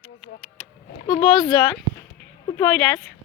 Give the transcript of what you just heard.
Bu Bozo. Bu Poyraz.